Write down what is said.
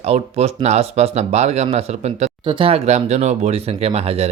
આઉટપોસ્ટના આસપાસના 12 ગામના સરપંચ તથા ગ્રામજનો બહોળી સંખ્યામાં હાજર.